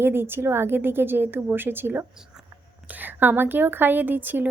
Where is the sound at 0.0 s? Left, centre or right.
Right.